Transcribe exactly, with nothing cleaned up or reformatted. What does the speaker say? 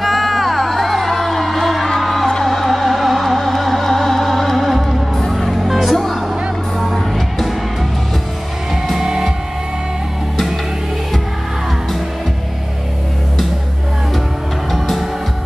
Semua.